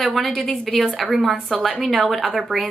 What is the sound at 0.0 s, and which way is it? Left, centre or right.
A woman's voice, centre.